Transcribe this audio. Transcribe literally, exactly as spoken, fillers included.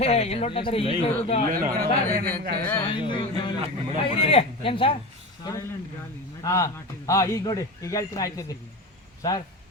ಎಲ್ಲಿ ಹೊರ್ಟೋದ್ರೆ ಈಗಲೇ ಇರುದು. ಸರ್, ಹಾ, ಇರಿ, ಇರಿ. ಏನ್ ಸರ್? ಹಾ ಹಾ ಈಗ ನೋಡಿ, ಈಗ ಹೇಳ್ತೀನಿ, ಆಯ್ತು ಸರ್.